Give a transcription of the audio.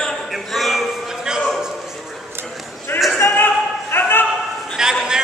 Improve. Let's go. Stand up! Stand up! Back in there.